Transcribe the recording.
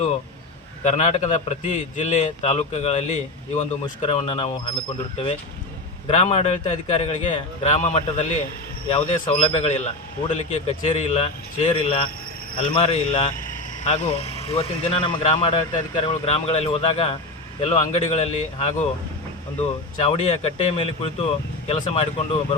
ಕರ್ನಾಟಕದ ಪ್ರತಿ ಜಿಲ್ಲೆ, ತಾಲೂಕುಗಳಲ್ಲಿ ಈ ಒಂದು ಮುಷ್ಕರವನ್ನು ನಾವು ಹಮ್ಮಿಕೊಂಡಿರುತ್ತೇವೆ. ಗ್ರಾಮ ಆಡಳಿತ ಅಧಿಕಾರಿಗಳಿಗೆ ಗ್ರಾಮ ಮಟ್ಟದಲ್ಲಿ ಯಾವುದೇ ಸೌಲಭ್ಯಗಳಿಲ್ಲ. ಕೂಡಲಿಕ್ಕೆ ಕಚೇರಿ ಇಲ್ಲ, ಚೇರ್ ಇಲ್ಲ, ಅಲ್ಮಾರಿ ಇಲ್ಲ. ಹಾಗೂ ಇವತ್ತಿನ ದಿನ ನಮ್ಮ ಗ್ರಾಮ ಆಡಳಿತ ಅಧಿಕಾರಿಗಳು ಗ್ರಾಮಗಳಲ್ಲಿ ಹೋದಾಗ ಎಲ್ಲೋ ಅಂಗಡಿಗಳಲ್ಲಿ ಹಾಗೂ ಒಂದು ಚಾವಡಿಯ ಕಟ್ಟೆಯ ಮೇಲೆ ಕುಳಿತು ಕೆಲಸ ಮಾಡಿಕೊಂಡು.